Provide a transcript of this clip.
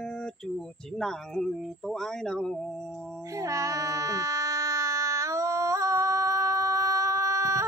ꞌchu chính nẳng tô ái ꞌnọ.